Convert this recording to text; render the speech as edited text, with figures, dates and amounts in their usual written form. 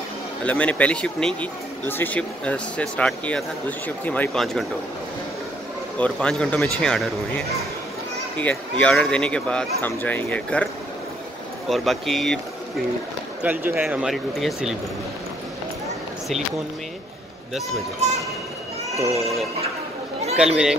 मतलब मैंने पहली शिफ्ट नहीं की, दूसरी शिफ्ट से स्टार्ट किया था। दूसरी शिफ्ट थी हमारी 5 घंटों की और 5 घंटों में 6 आर्डर हुए हैं। ठीक है, ये आर्डर देने के बाद हम जाएंगे घर। और बाकी कल जो है हमारी ड्यूटी है सिलिकॉन में, सिलिकॉन में 10 बजे, तो कल मिलेंगे।